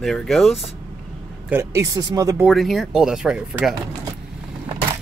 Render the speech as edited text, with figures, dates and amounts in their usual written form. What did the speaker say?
There it goes. Got an Asus motherboard in here. Oh, that's right, I forgot.